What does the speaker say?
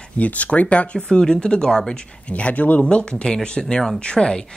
You'd scrape out your food into the garbage, and you had your little milk container sitting there on the tray.